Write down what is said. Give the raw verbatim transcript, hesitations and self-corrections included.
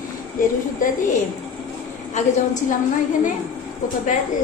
যে রুশুদ দাদি, আগে যখন ছিলাম না এখানে, কোথাও বেড়াতে।